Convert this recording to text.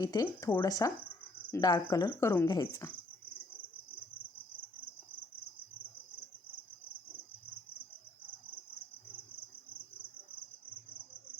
इथे थोडासा dark colour करून घ्यायचा.